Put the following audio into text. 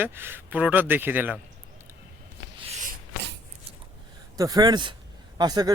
পুরোটা দেখিয়ে দিলাম। তো ফ্রেন্ডস, আশা করি।